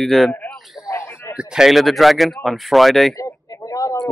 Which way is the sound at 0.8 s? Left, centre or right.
Left.